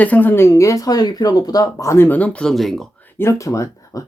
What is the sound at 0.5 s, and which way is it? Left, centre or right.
Speech, left.